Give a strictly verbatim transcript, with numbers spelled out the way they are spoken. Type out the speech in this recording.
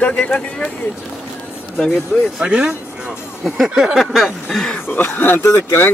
David Luiz. ¿Ahí viene? No. Antes de que venga.